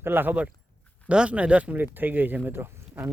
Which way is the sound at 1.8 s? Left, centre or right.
Right.